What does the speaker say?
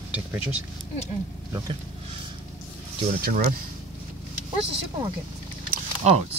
Take pictures? Mm-mm. Okay. Do you want to turn around? Where's the supermarket? Oh, it's